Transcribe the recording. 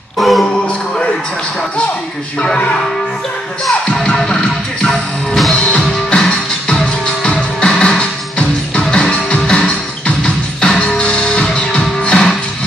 Let's go ahead and test out the speakers. You ready? Let's go like this.